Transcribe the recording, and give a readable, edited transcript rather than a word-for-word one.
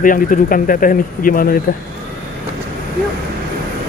Yang dituduhkan Teteh nih, gimana nih Teh? Yuk.